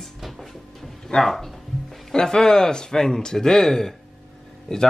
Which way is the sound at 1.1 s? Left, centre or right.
Centre.